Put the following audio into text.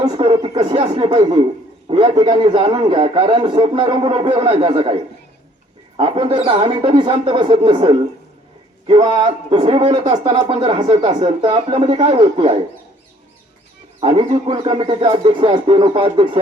संस्कृती कशी असली पाहिजे हे या ठिकाणी जाणून घ्या, कारण स्वप्न रंगून उपयोग नाही त्याचा काही. आपण जर 10 मिनिटं बी शांत बसत नसेल किंवा दुसरी बोलत असताना आपण जर हसत असेल तर आपल्यामध्ये काय वृत्ती आहे? आणि जी कुल कमिटीचे अध्यक्ष असतील, उपाध्यक्ष.